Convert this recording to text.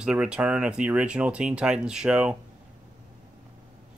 The return of the original Teen Titans show.